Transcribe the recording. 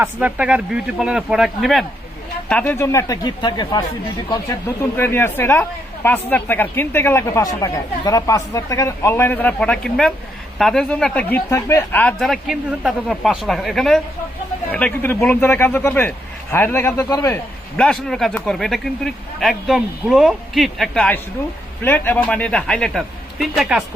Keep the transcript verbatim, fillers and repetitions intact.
পাঁচ হাজার টাকার বিউটি পার্লারের প্রোডাক্ট নেবেন, তাদের জন্য একটা গিফট থাকবে। ফার্সি বিউটি কনসেপ্ট নতুন করে নিয়ে আসছে। এটা পাঁচ হাজার টাকার কিনতে গেলে লাগবে পাঁচশো টাকা। যারা পাঁচ হাজার টাকার অনলাইনে যারা প্রোডাক্ট কিনবেন, তাদের জন্য একটা গিফট থাকবে। আর যারা কিনতেছেন, তাদের জন্য পাঁচশো টাকা। এখানে এটা কিন্তু ব্রোঞ্জারের কাজ করবে, হাইলাইটারের কাজ করবে, ব্লাশনের কাজ করবে। এটা কিন্তু একদম গ্লো কিট, একটা আইশ্যাডো প্লেট এবং মানে এটা হাইলাইটার, তিনটা কাজ।